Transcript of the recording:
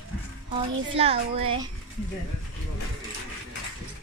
Oh, he fly away.